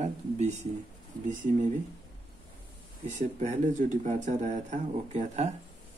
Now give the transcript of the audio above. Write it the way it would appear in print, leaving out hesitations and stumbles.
BC में भी इससे पहले जो डिपार्चर आया था वो क्या था?